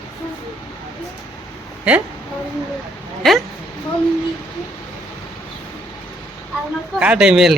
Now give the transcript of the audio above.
હે હે કાઢે મેલ.